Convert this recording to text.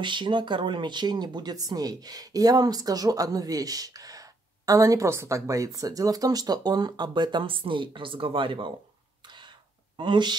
Мужчина, король мечей, не будет с ней. И я вам скажу одну вещь. Она не просто так боится. Дело в том, что он об этом с ней разговаривал. Мужчина.